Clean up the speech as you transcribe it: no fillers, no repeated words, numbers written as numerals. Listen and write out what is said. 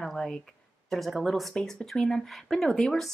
Of like there's like a little space between them. But no, they were.